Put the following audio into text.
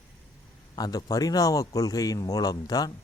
அந்த பரிணாம கொள்கையின் மூலம்தான்.